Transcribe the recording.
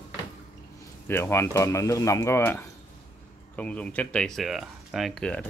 Rửa hoàn toàn bằng nước nóng các bác ạ, không dùng chất tẩy rửa. Tay cửa.